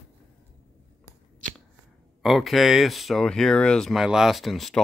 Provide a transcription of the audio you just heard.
Okay, so here is my last installment.